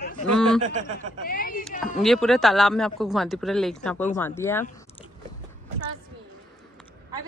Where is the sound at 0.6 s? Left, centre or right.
Right.